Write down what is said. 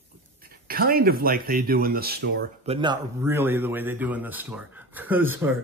Kind of like they do in the store, but not really the way they do in the store. Those are